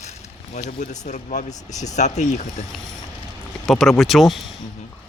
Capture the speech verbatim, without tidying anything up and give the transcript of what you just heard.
Може, буде сорок два шістдесят їхати. По прибуттю. Угу.